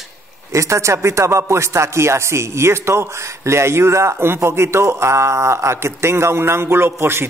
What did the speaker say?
Esta chapita va puesta aquí así y esto le ayuda un poquito a que tenga un ángulo positivo.